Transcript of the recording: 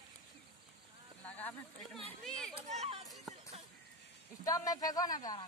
लगा में पेट में। स्टंप में फेंको ना।